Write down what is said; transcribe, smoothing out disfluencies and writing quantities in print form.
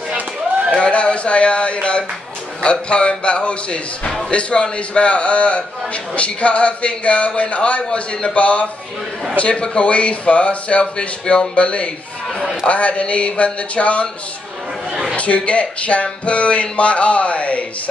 Anyway, that was a poem about horses. This one is about she cut her finger when I was in the bath. Typical Aoife, selfish beyond belief. I hadn't even the chance to get shampoo in my eyes.